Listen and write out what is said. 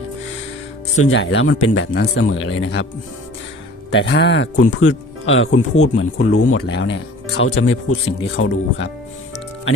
ส่วนใหญ่แล้วมันเป็นแบบนั้นเสมอเลยนะครับ แต่ถ้าคุณพูดเหมือนคุณรู้หมดแล้วเนี่ย เขาจะไม่พูดสิ่งที่เขาดูครับ